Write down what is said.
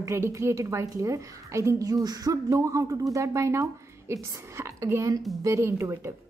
Already created white layer. I think you should know how to do that by now. It's again very intuitive.